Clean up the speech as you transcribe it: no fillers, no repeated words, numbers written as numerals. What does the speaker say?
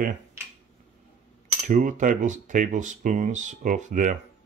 2 tablespoons of the